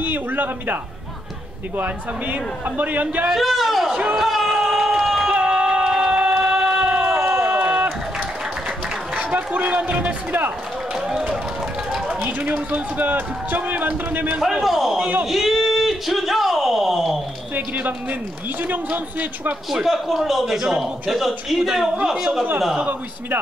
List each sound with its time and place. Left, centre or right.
0.0 s a man's voice: right
2.8 s a man's voice: right
3.3 s a man's voice: centre
3.9 s speech: right
4.2 s speech: centre
4.5 s a sound: centre
5.0 s crowd: centre
5.5 s a sound: centre
9.1 s a man's voice: right
12.2 s a man's voice: right
14.6 s a man's voice: centre
15.2 s a sound: centre
17.6 s a man's voice: right
19.7 s a man's voice: centre